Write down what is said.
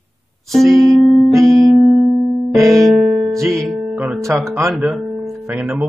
C, B, A, G. Gonna tuck under finger number